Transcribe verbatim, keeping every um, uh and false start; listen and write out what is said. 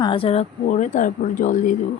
নাড়াচাড়া করে তারপর জল দিয়ে দেবো।